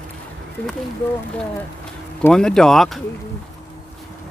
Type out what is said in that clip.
So we can go on the Go on the dock.